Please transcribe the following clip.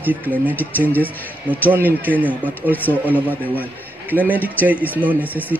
Climatic changes not only in Kenya but also all over the world. Climatic change is no necessity.